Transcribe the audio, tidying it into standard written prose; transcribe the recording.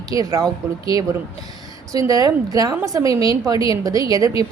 K Rao குழு, K வரும். So இந்த கிராம சபை மேம்பாடு என்பது எதை?